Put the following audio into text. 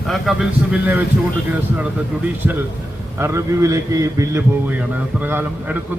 കപിൽ സിബലിനെ വെച്ചുകൊണ്ട് കേസ് നടത്തുക. ജുഡീഷ്യൽ റിവ്യൂവിലേക്ക് ഈ ബില്ല് പോവുകയാണ്. എത്ര കാലം എടുക്കുന്നു?